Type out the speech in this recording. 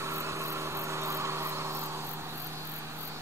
(no speech)